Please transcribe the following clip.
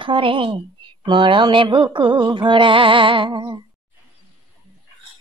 মৰমে বুকু ভৰা।